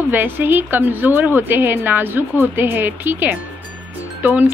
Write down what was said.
वैसे ही कमज़ोर होते हैं, नाजुक होते हैं, ठीक है। तो उनके